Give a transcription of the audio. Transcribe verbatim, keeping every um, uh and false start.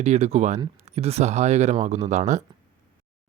നേടിയെടുക്കുവാൻ ഇത് സഹായകരമാകുന്നതാണ്.